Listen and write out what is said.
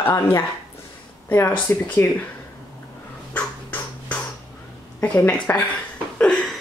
Yeah, they are super cute. Okay, next pair.